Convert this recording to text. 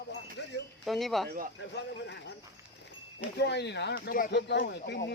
ตัวนี้บ่ อีจ้อยนี่นะ ก็บ่เทิกเราเนี่ย ตื้ม